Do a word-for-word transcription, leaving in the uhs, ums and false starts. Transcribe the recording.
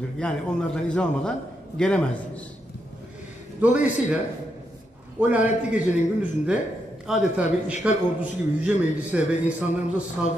Yani onlardan izin almadan gelemezdiniz. Dolayısıyla o lanetli gecenin gündüzünde adeta bir işgal ordusu gibi Yüce Meclis'e ve insanlarımıza saldırı